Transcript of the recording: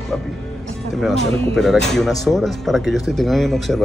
Papi, te me vas a recuperar aquí unas horas para que ellos te tengan en observación.